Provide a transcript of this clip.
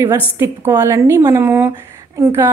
Reverse తిప్పుకోవాలండి మనము. ఇంకా.